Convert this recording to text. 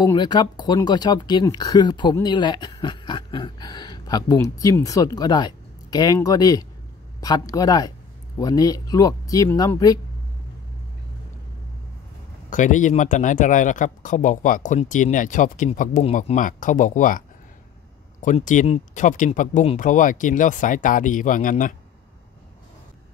บุ้งเลยครับ คนก็ชอบกิน คือผมนี่แหละ ผักบุ้งจิ้มสดก็ได้ แกงก็ดี ผัดก็ได้ วันนี้ลวกจิ้มน้ำพริก เคยได้ยินมาแต่ไหนแต่ไรแล้วครับ เขาบอกว่าคนจีนเนี่ยชอบกินผักบุ้งมากๆ เขาบอกว่า คนจีนชอบกินผักบุ้งเพราะว่ากินแล้วสายตาดีว่างั้นนะ